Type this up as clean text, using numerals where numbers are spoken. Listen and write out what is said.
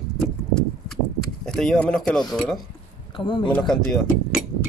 Este lleva menos que el otro, ¿verdad? ¿Cómo menos? Menos cantidad.